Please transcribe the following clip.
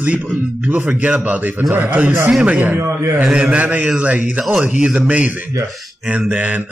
People forget about Dave Attell until you see him again. And then that nigga is like, he's like, oh, he is amazing. Yes. And then.